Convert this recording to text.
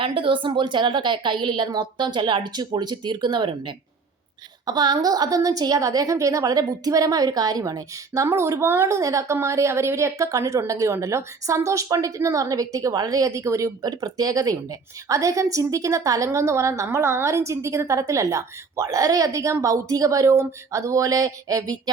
2 ദിവസം പോലും ചിലരുടെ കയ്യിലില്ലാതെ മൊത്തം ചിലർ അടിച്ചു പൊളിച്ച് തീർക്കുന്നവരുണ്ട്. അപ്പോൾ അങ്ങ് അതൊന്നും ചെയ്യാതെ അദ്ദേഹം ചെയ്യുന്ന വളരെ ബുദ്ധിപരമായ ഒരു കാര്യമാണ്. നമ്മൾ ഒരുപാട് നേതാക്കന്മാരെ അവരെ ഇവരെയൊക്കെ കണ്ടിട്ടുണ്ടെങ്കിലും ഉണ്ടല്ലോ, സന്തോഷ് പണ്ഡിറ്റിനെന്ന് പറഞ്ഞ വ്യക്തിക്ക് വളരെയധികം ഒരു പ്രത്യേകതയുണ്ട്. അദ്ദേഹം ചിന്തിക്കുന്ന തലങ്ങളെന്ന് പറഞ്ഞാൽ നമ്മൾ ആരും ചിന്തിക്കുന്ന തലത്തിലല്ല. വളരെയധികം ബൗദ്ധികപരവും അതുപോലെ.